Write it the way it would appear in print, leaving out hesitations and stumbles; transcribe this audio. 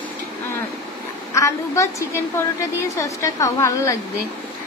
আলু বা চিকেন পরোটা দিয়ে সসটা খাও, ভালো লাগবে।